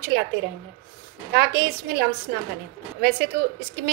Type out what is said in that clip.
चलाते रहेंगे ताकि इसमें लम्स ना बने। वैसे तो इसकी।